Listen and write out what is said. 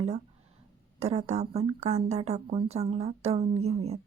तर आता आपण कांदा टाकून चांगला तळून घेऊयात.